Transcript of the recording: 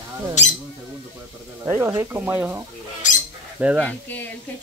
En un segundo puede perder la Ellos sí, como ellos son. ¿Verdad? El que